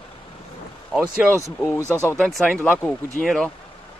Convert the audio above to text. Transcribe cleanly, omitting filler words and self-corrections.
Ó os assaltantes saindo lá com o dinheiro, ó.